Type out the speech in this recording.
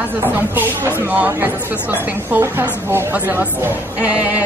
São poucos móveis, as pessoas têm poucas roupas, elas